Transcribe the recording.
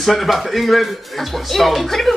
Centre back for England. He's got Stones. It could have been.